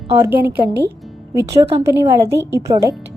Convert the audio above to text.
Organic అండి. Vitro company వాళ్ళది ఈ ప్రోడక్ట్.